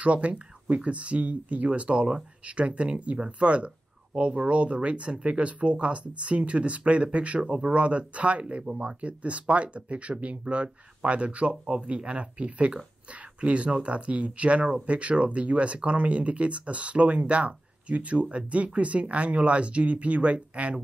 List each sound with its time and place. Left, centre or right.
0.0 s speech: right